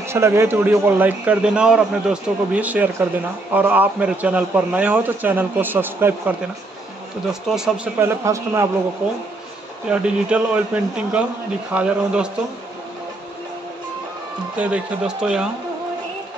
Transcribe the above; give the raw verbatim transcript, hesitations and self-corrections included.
अच्छा लगे तो वीडियो को लाइक कर देना और अपने दोस्तों को भी शेयर कर देना, और आप मेरे चैनल पर नए हो तो चैनल को सब्सक्राइब कर देना। तो दोस्तों सबसे पहले फर्स्ट मैं आप लोगों को यह digital oil painting का दिखा दे रहा हूँ दोस्तों। तो देखिए दोस्तों यहाँ।